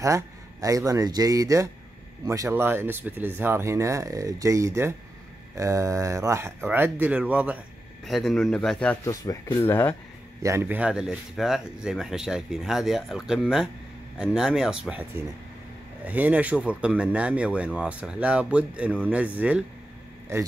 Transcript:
أيضا الجيدة، وما شاء الله نسبة الإزهار هنا جيدة. راح أعدل الوضع بحيث أنه النباتات تصبح كلها يعني بهذا الارتفاع زي ما إحنا شايفين. هذه القمة النامية أصبحت هنا. هنا شوفوا القمة النامية وين واصلة، لابد أنه ننزل.